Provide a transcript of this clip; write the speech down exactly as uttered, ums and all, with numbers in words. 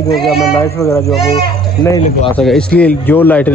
हो गया, मैं लाइट वगैरह जो है वो नहीं लगवा सका, इसलिए जो लाइट।